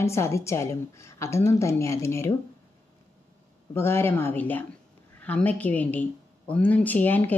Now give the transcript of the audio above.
സാധിച്ചാലും അതൊന്നും തന്നെ അതിനൊരു ഉപകാരമാവില്ല. അമ്മയ്ക്ക് വേണ്ടി ഒന്നും ചെയ്യാൻ.